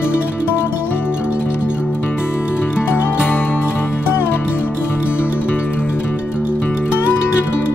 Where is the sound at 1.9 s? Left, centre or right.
Left.